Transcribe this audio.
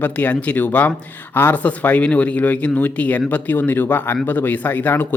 85 രൂപ. RSS 5-ന് ഒരു കിലോയ്ക്ക് 181 രൂപ 50 പൈസ. ഇതാണ്.